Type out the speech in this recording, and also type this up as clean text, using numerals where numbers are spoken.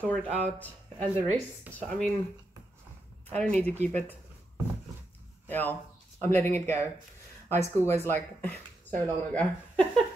Tore it out, and the rest, I mean, I don't need to keep it. Yeah, I'm letting it go. High school was like so long ago.